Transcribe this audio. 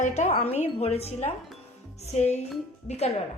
এটা আমি ভরেছিলাম সেই বিকালবেলা।